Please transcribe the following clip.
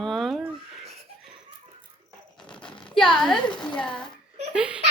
Ya öf ya.